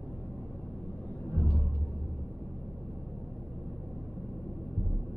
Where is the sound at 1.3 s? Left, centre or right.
Left.